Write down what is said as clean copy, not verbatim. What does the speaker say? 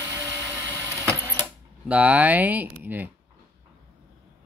Đấy. Này.